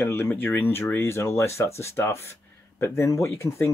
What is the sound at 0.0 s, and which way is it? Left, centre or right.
Speech, left.